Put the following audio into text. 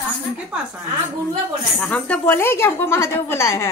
आप उनके पास आए हैं। हम तो बोले कि हमको महादेव बुलाए हैं।